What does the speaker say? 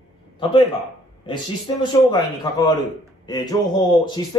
例えば、システム障害に関わる情報をシステ